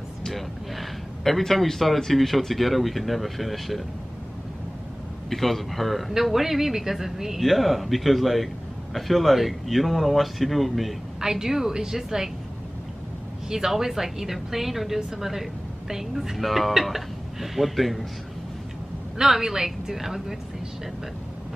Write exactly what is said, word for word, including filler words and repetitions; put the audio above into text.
Yeah. Yeah. Every time we start a T V show together, we can never finish it. Because of her. No, what do you mean because of me? Yeah, because like, I feel like you don't wanna watch T V with me. I do. It's just like, he's always like either playing or doing some other things. Nah. What things? No, I mean like, dude, I was going to say shit, but.